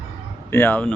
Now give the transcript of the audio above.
Punjab.